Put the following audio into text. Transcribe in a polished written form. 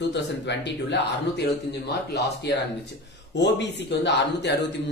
2022ல 675 mark last year இருந்துச்சு. ஓபிசிக்கு வந்து 663.